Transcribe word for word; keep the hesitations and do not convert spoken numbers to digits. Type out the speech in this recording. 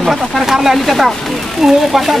सरकारलाई अलिकता ऊ हो बच्चा।